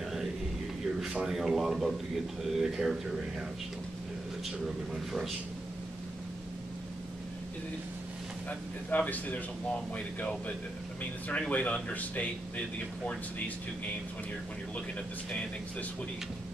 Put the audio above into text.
You're finding out a lot about the character they have. So it's a real good win for us. Obviously, there's a long way to go, but I mean, is there any way to understate the importance of these two games when you're looking at the standings this week?